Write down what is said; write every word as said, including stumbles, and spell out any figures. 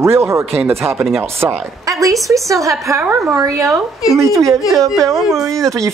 Real hurricane that's happening outside. At least we still have power, Mario. At least we have some power, Mario. That's what you